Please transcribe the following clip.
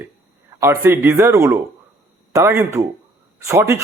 আর সেই ডিজায়ারগুলো তারা কিন্তু সঠিক।